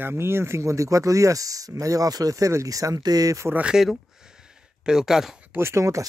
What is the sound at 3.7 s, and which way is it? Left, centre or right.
Speech, centre.